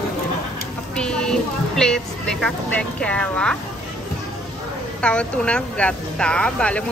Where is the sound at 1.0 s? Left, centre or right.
Centre.